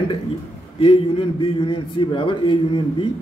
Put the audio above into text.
A union B union C बराबर A union B.